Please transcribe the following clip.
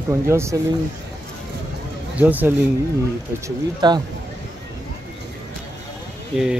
Con Jocelyn y Pechuguita.